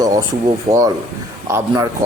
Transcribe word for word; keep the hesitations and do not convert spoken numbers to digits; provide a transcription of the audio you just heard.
অশুভ ফল আপনার।